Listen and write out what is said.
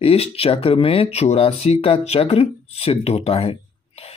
इस चक्र में 84 का चक्र सिद्ध होता है।